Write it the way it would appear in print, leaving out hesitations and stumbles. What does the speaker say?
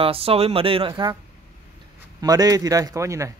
So với MD nó lại khác. MD thì đây các bác nhìn này.